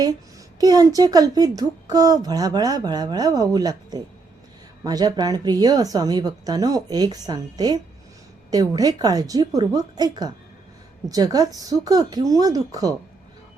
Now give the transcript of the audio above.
की ह्यांचे कल्पित दुःख भळाभळा भळाभळा वाहू लागते. माझ्या प्राणप्रिय स्वामी भक्तांनो, एक सांगते, तेवढे काळजीपूर्वक ऐका. जगात सुख किंवा दुःख.